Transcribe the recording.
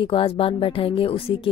को आज बान बैठाएंगे, उसी के।